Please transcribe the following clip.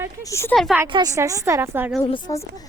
Şu taraf arkadaşlar, şu taraflarda olması lazım.